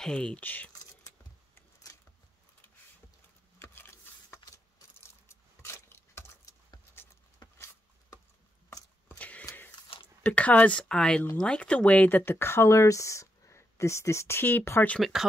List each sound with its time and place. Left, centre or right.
0.0 s speech: centre
3.5 s a sound: left
9.2 s a sound: centre
10.2 s speech: centre
12.3 s speech: left
15.0 s speech: centre